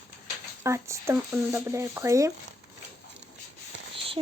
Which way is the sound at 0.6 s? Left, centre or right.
Centre.